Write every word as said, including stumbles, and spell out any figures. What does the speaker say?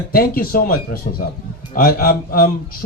Thank you so much, Principal Sahab. I, I'm, I'm.